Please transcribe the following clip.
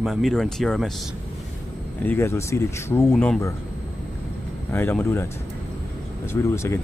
My meter and TRMS, and you guys will see the true number. All right, I'm gonna do that. Let's redo this again.